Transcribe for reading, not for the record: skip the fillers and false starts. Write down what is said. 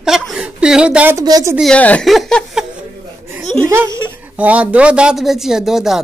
पीहू दांत बेच दिया है। हाँ, दो दांत बेची है, दो दांत।